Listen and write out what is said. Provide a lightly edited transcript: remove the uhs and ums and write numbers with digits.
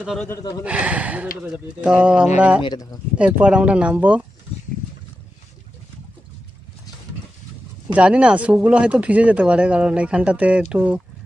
তো আমরা এরপর আমরা নামবো। জানি না শুগুলো হয়তো ভিজে যেতে পারে, কারণ এখানটাতে একটু।